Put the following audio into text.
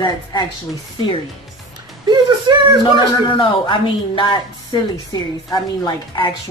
That's actually serious. These are serious questions. No. I mean, not silly serious. I mean, like actual.